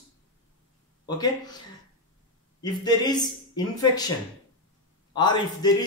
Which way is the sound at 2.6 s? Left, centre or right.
Centre.